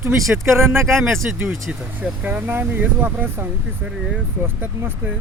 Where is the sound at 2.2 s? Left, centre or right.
Right.